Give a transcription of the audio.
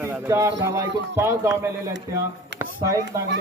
4 धावा, एकूण 5 धावा मिळालेल्या आहेत त्या साहिल नागले.